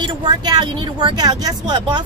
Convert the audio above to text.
To work out, you need to work out. Guess what? Boss